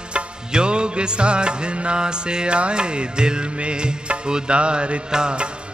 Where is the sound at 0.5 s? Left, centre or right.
Right.